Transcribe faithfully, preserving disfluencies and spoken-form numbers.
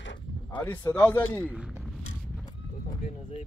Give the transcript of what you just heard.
علی صدا زدی. گفتم به نظر.